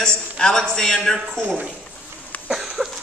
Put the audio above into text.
Alexander Corey.